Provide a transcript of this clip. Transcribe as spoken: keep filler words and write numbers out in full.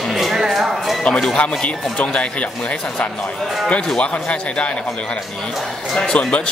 ลองไปดูภาพเมื่อกี้ผมจงใจขยับมือให้สั่นๆหน่อย ก็ถือว่าค่อนข้างใช้ได้ในความเร็วขนาดนี้ ส่วน Bird.